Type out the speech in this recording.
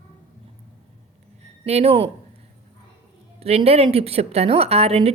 నేను రెండే రెండు టిప్స్ చెప్తాను. ఆ రెండు.